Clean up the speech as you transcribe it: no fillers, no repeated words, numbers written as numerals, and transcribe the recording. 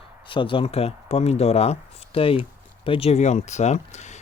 Sadzonkę pomidora w tej P9.